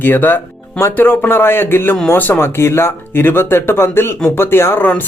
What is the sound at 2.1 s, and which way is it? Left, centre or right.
Speech, left.